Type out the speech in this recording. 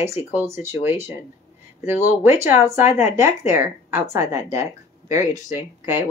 Icy cold situation. But there's a little witch outside that deck there. Outside that deck. Very interesting. Okay.